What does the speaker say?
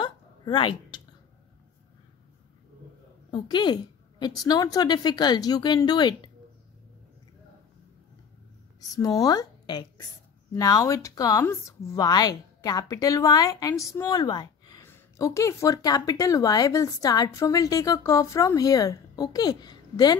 right. Okay, it's not so difficult. You can do it. Small x. Now it comes Y, capital Y and small y. Okay, for capital Y, we'll take a curve from here. Okay, then